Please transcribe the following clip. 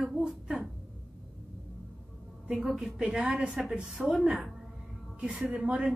Gustan. Tengo que esperar a esa persona que se demora en